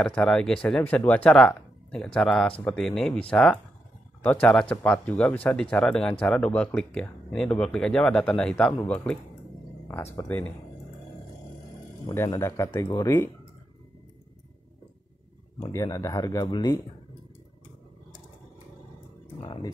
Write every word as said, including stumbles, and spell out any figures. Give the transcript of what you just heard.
Cara gesernya bisa dua cara. Cara seperti ini bisa, atau cara cepat juga bisa dicara dengan cara double klik ya. Ini double klik aja, ada tanda hitam, double klik. Nah, seperti ini. Kemudian ada kategori, kemudian ada harga beli. Nah, di